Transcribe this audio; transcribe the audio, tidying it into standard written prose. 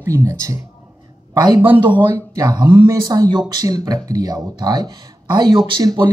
છે. પાઈબંધ હોય ત્યાં હંમેશા યોગશીલ પ્રક્રિયાઓ થાય. આ યોગશીલ.